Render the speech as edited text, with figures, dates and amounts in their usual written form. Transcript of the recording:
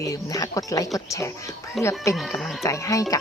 มนะคะ กดไลค์กดแชร์เพื่อเป็นกำลังใจให้กับ